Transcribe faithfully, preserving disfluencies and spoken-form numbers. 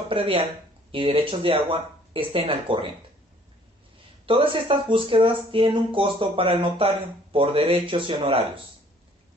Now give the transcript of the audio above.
Predial y derechos de agua estén al corriente. Todas estas búsquedas tienen un costo para el notario por derechos y honorarios.